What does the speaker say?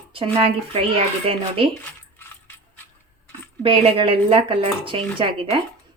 ಚೆನ್ನಾಗಿ ಫ್ರೈ ಆಗಿದೆ ನೋಡಿ, ಬೇಳೆಗಳೆಲ್ಲ ಕಲರ್ ಚೇಂಜ್ ಆಗಿದೆ.